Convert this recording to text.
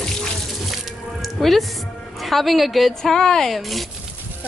We're just having a good time.